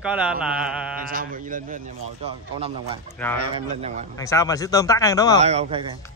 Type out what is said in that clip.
Có lên là Đằng sau mình lên lên nhà mồ cho câu năm đàng hoàng. Rồi. Em lên đàng hoàng. Đằng sau mình sẽ tôm tắt ăn đúng không? Rồi, ok.